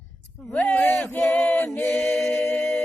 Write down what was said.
Вигини.